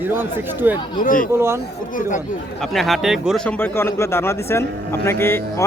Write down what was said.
01628111431। আপনি হাটে গরু সম্পর্কে অনেকগুলো ধারণা দিচ্ছেন, আপনাকে।